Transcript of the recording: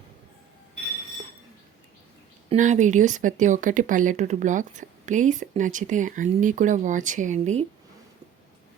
నా వీడియోస్ ప్రతి ఒక్కటి పల్లెటూరు బ్లాగ్స్. ప్లీజ్ నచ్చితే అన్నీ కూడా వాచ్ చేయండి.